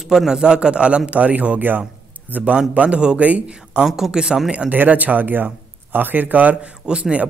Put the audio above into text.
पर नज़ाकत आलम तारी हो गया। ज़बान बंद हो गई, आंखों के सामने अंधेरा छा गया। आखिरकार उसने।